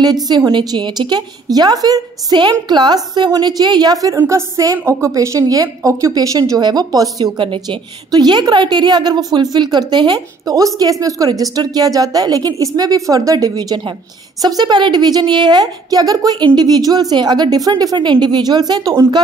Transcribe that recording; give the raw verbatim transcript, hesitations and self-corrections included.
Village से होने चाहिए, ठीक है, या फिर सेम क्लास से होने चाहिए, या फिर उनका सेम ऑक्यूपेशन, ये ऑक्यूपेशन जो है वो परस्यू करने चाहिए। तो ये क्राइटेरिया अगर वो फुलफिल करते हैं तो उस केस में उसको रजिस्टर किया जाता है। लेकिन इसमें भी फर्दर डिवीजन है। सबसे पहले डिवीजन ये है कि अगर कोई इंडिविजुअल्स हैं, अगर different different individuals हैं तो उनका।